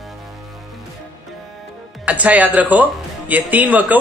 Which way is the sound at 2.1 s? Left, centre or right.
Centre.